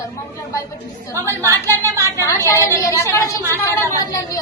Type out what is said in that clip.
మమ్మల్ని భయపెట్టిస్తారు. మమ్మల్ని మాట్లాడినా మాట్లాడండి. మాట్లాడండి, ఎక్కడ చూసినా కూడా మాట్లాడండి.